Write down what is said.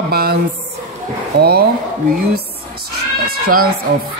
Bands, or we use strands of